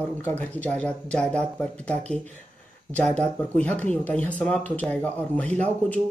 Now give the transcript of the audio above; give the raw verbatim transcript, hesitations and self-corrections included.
और उनका घर की जायदाद जायदाद पर, पिता के जायदाद पर कोई हक नहीं होता, यह समाप्त हो जाएगा। और महिलाओं को जो।